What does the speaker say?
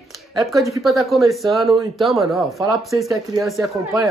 Época de pipa tá começando, então, mano, ó, falar pra vocês que é criança e acompanha.